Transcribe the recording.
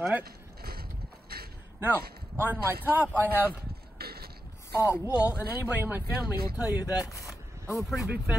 Alright. Now, on my top, I have wool, and anybody in my family will tell you that I'm a pretty big fan.